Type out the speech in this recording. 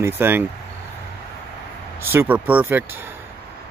Anything super perfect.